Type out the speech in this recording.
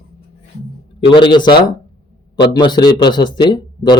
ಇವರಿಗೆ ಸಹ ಪದ್ಮಶ್ರೀ ಪ್ರಶಸ್ತಿ.